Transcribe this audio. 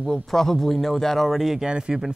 Will probably know that already, again, if you've been